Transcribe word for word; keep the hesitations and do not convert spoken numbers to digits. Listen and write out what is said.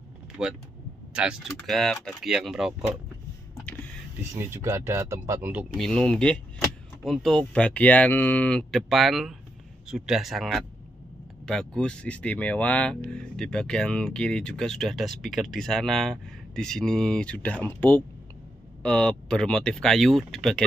Buat cas juga bagi yang merokok. Di sini juga ada tempat untuk minum nggih. Untuk bagian depan sudah sangat bagus, istimewa. Di bagian kiri juga sudah ada speaker di sana. Di sini sudah empuk, e, bermotif kayu di bagian.